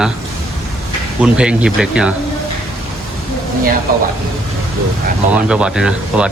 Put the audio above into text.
นะ บุญเพ็งหีบเหล็กเนี่ยเหรอ เนี่ยประวัติดูอ่าน อ๋อมันประวัติเลยนะประวัติ